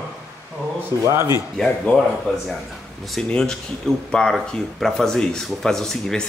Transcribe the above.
Suave? E agora, rapaziada? Não sei nem onde que eu paro aqui pra fazer isso. Vou fazer o seguinte, vai